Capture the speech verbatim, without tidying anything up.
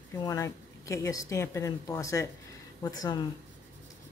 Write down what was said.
If you wanna get your stamping and emboss it with some.